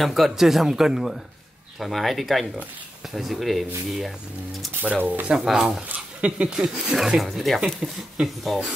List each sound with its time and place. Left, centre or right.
0.0 s speech: centre
4.8 s speech: right
5.3 s speech: centre
5.9 s speech: right
7.2 s speech: centre
7.6 s speech: centre